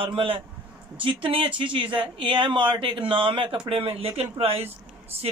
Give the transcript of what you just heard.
Normal है। जितनी अच्छी चीज़ है, AM art एक नाम है कपड़े में, लेकिन प्राइस।